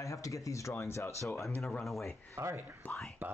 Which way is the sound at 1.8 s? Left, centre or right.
Centre.